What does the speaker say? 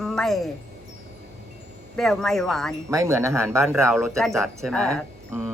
ไม่เปรี้ยวไม่หวาน ไม่เหมือนอาหารบ้านเรารสจัดๆใช่ไหม เออ อื